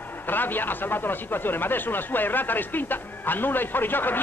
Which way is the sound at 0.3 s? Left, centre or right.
Left.